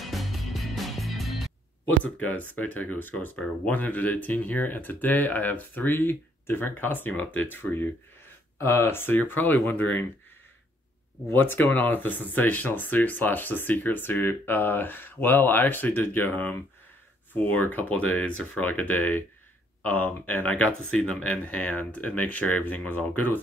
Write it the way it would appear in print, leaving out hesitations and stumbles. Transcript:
What's up guys, Spectacular Scorespare 118 here, and today I have three different costume updates for you. So you're probably wondering what's going on with the sensational suit slash the secret suit. Well, I actually did go home for a couple days or for like a day, and I got to see them in hand and make sure everything was all good with